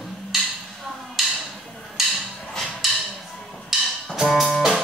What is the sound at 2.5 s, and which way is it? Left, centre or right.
Wood block, centre.